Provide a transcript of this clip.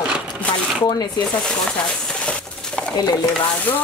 Balcones y esas cosas. El elevador.